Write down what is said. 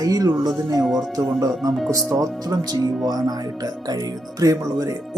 കയ്യിലുള്ളതിനെ ഓർത്തുകൊണ്ട് നമുക്ക് സ്തോത്രം ചെയ്യുവാനായിട്ട് കഴിയുന്നത്. പ്രിയമുള്ളവരെ,